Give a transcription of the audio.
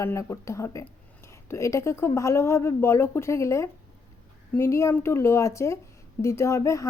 রান্না করতে হবে। তো এটাকে খুব ভালোভাবে বলক উঠে গেলে medium to low আঁচে দিতে হবে।